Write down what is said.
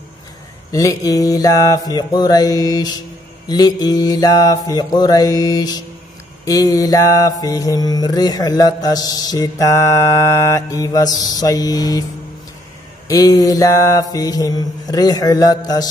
लिईलाफ़ि Quraish, लिईलाफ़ि Quraish, ईलाफ़िहिम रिहलतश शिताइ वस्सैफ़, ईलाफ़िहिम रिहलतश।